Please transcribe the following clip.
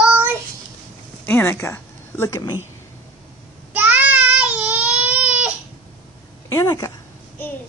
Annika, look at me. Annika.